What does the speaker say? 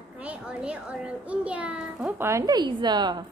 Pakai oleh orang India. Oh, pandai Iza.